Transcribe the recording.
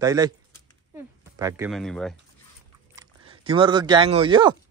दाइलाई भाग्यमानी भए। तिमीहरूको ग्याङ हो यो?